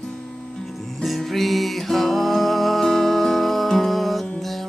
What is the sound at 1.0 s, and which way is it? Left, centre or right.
Music, centre.